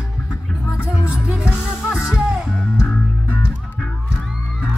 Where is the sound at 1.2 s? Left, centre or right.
Centre.